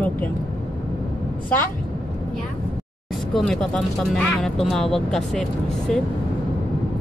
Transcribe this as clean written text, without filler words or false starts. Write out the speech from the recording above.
Broken. Sa? Yeah. Diyos ko, may papampam na naman na tumawag kasi. Visit.